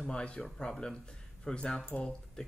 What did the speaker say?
Your problem. For example, the